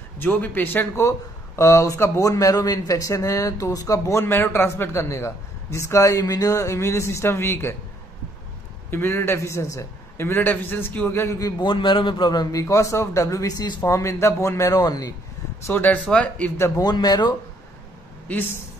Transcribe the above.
जो भी पेशेंट को उसका बोन मैरो में इन्फेक्शन है तो उसका bone marrow transplant करने का, जिसका immune system weak है, इम्यूनो डेफिशिएंसी है। इम्यूनो डेफिशिएंसी क्यों हो गया? क्योंकि बोन मैरो में problem, because of WBC is form in the bone marrow only. So that's why if the bone marrow is